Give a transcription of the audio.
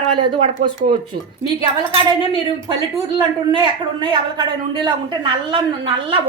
పర్వాలేదు, వడపోసుకోవచ్చు. మీకు ఎవరికాడైనా మీరు పల్లెటూర్లు అంటున్నాయి, ఎక్కడ ఉన్నాయి, ఎవరికాడైనా ఉండేలా ఉంటే నల్ల నల్ల.